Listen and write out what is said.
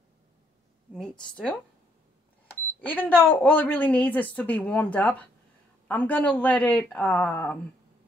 Meat stew. Even though all it really needs is to be warmed up, I'm going to let it